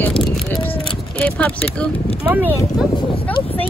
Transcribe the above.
Lips. Okay, popsicle. Mommy, those.